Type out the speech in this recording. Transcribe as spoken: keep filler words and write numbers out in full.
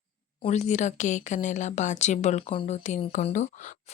ಉಳಿದಿರೋ ಕೇಕನ್ನೆಲ್ಲ ಬಾಚಿ ಬಳ್ಕೊಂಡು ತಿಂದ್ಕೊಂಡು.